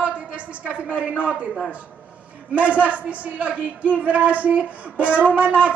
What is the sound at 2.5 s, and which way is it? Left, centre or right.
Speech, right.